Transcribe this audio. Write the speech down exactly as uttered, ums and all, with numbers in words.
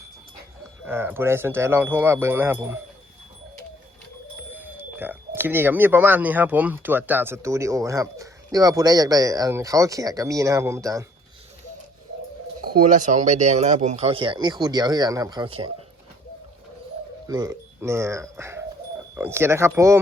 อ่าผู้ใดสนใจลองโทรมาเบิ่งนะครับผม ครับคลิปนี้ก็มีประมาณนี้ครับผมจวดจากสตูดิโอนะครับหรือว่าผู้ใดอยากได้อันเขาแขกก็มีนะครับผมอาจารย์ คู่ละสองใบแดงนะครับผมเขาแขกมีคู่เดียวคือกันครับเขาแขก นี่เนี่ย โอเคนะครับผม